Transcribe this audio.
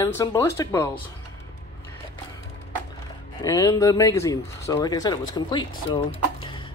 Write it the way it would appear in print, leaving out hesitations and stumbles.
And some ballistic balls. And the magazine. So like I said, it was complete. So.